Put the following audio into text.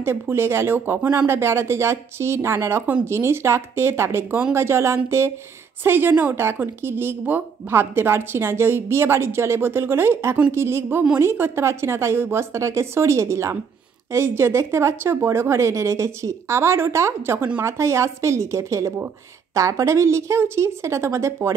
ভুলে গেল কখন আমরা বেড়াতে যাচ্ছি, নানা রকম জিনিস রাখতে, তারপরে গঙ্গা জল আনতে, সেই জন্য ওটা এখন কি লিখবো ভাবতে পারছি না, যে ওই বিয়েবাড়ির জলের বোতলগুলোই এখন কি লিখবো মনেই করতে পারছি না, তাই ওই বস্তাটাকে সরিয়ে দিলাম। এই যে দেখতে পাচ্ছ বড় ঘরে এনে রেখেছি, আবার ওটা যখন মাথায় আসবে লিখে ফেলবো। তারপরে আমি লিখেওছি, সেটা তোমাদের পরে।